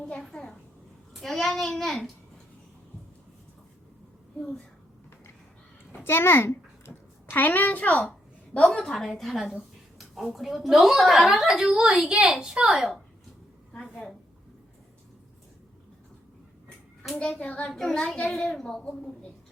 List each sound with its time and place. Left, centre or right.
0.0 s a child's voice: centre
4.4 s speech: centre
5.9 s a sound: left
8.5 s a woman's voice: centre
17.2 s a child's voice: centre